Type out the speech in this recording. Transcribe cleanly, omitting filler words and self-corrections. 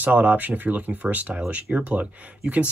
Solid option if you're looking for a stylish earplug. You can